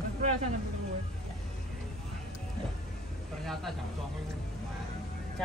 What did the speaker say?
Ternyata jam 09.00.